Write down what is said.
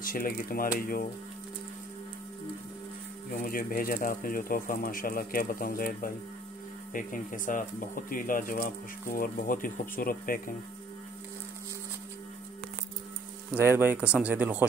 अच्छी लगी तुम्हारी जो मुझे भेजा था आपने जो तोहफ़ा, माशाल्लाह क्या बताऊँ ज़ैद भाई, पैकिंग के साथ बहुत ही लाजवाब खुशबू और बहुत ही खूबसूरत पैकिंग। ज़ैद भाई कसम से दिल खुश।